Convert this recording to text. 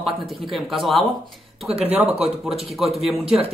Пак на техника и му казал: ало, тук е гардероба, който поръчах и който вие монтирахте.